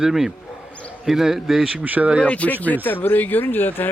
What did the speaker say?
Miyim? Yine değişik bir şeyler yapmış Burayı çek mıyız? yeter. Burayı görünce zaten.